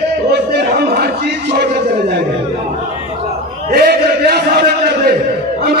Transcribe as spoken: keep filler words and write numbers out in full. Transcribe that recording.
तो उस दिन हम हर चीज छोड़कर चले जाएंगे। एक रुपया साबित कर दे हम।